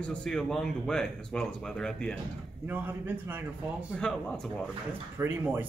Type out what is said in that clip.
You'll see along the way, as well as weather at the end. You know, have you been to Niagara Falls? Lots of water, man. It's pretty moist.